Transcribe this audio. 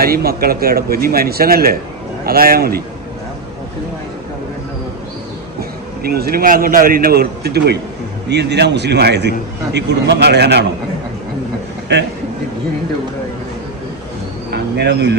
ഭാര്യയും മക്കളൊക്കെ എവിടെ പോയി? നീ മനുഷ്യനല്ലേ, അതായാ മതി. നീ മുസ്ലിം ആയതുകൊണ്ട് അവർ എന്നെ വെറുത്തിട്ട് പോയി. നീ എന്തിനാ മുസ്ലിം ആയത്? ഈ കുടുംബം കളയാനാണോ? അങ്ങനെയൊന്നുമില്ല.